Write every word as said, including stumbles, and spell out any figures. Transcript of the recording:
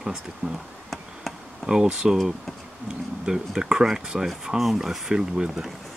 Plastic now. I also, the, the cracks I found, I filled with.